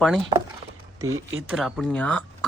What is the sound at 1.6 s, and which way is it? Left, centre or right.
Speech, centre.